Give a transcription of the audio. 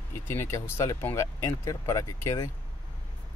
Y tiene que ajustarle, ponga enter para que quede.